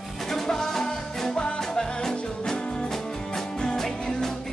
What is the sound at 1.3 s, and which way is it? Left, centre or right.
Music, left.